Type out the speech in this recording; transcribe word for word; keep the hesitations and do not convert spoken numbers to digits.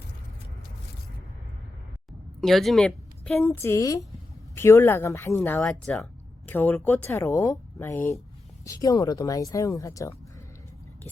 요즘에 펜지 비올라가 많이 나왔죠. 겨울 꽃차로 많이 식용으로도 많이 사용하죠. 이렇게.